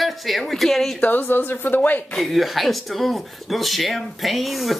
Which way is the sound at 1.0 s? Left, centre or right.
Left.